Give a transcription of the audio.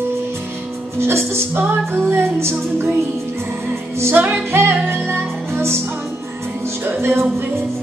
Just a sparkle in some green eyes, or a Carolina sunrise, you're there with.